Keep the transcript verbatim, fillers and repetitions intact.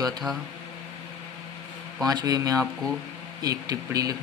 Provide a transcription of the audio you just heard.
चौथा, पांचवे में आपको एक टिप्पणी लिखनी।